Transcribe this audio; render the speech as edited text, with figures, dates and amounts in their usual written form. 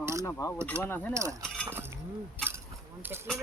ભાવ વધવાના છે ને હવે. કેટલી?